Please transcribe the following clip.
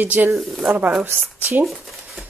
ديال 64.